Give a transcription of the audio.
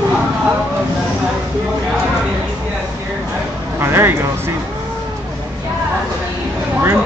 Oh, there you go. See? Rim.